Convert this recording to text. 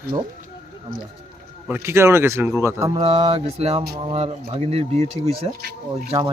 লোক আমরা। মানে কি কারণে গেছিলেন কলকাতায়? আমরা গেছিলাম, আমার ভাগিনীর বিয়ে ঠিক হয়েছে, ও জামাই।